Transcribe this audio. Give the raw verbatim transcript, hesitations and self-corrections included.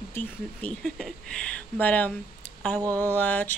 Decency. But, um, I will, uh, check.